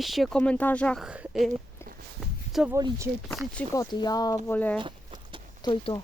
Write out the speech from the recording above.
Piszcie w komentarzach, co wolicie, psy czy koty. Ja wolę to i to.